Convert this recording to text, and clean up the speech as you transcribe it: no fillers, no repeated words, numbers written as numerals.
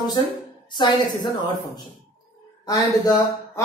Function, sin x is an odd function. And the